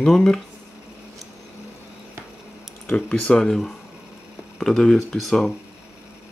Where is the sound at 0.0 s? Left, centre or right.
Centre.